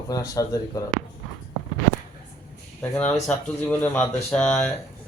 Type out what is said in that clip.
Open heart surgery করাবো। দেখেন, আমি ছাত্র জীবনে মাদ্রাসায়।